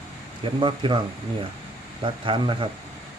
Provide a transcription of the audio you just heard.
เห็นบ่พี่น้องเนี่ยหลักฐานนะครับ